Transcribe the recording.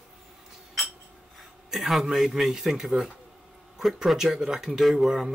It has made me think of a quick project that I can do where I'm